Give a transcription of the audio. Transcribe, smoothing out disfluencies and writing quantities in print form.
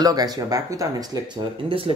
Hello guys, we are back with our next lecture. In this lecture,